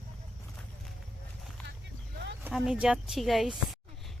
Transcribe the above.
আমি যাচ্ছি গাইস।